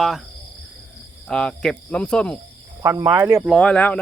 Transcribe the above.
เก็บน้ำส้มควันไม้เรียบร้อยแล้วนะ